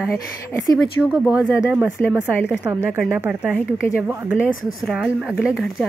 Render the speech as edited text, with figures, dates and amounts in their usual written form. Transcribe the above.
है। ऐसी बच्चियों को बहुत ज़्यादा मसले मसाइल का सामना करना पड़ता है, क्योंकि जब वो अगले ससुराल, अगले घर।